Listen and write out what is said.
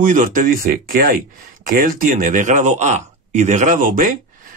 Distribuidor te dice que él tiene de grado A y de grado B.